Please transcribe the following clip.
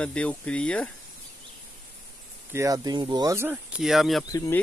Deu cria, que é a dengosa, que é a minha primeira.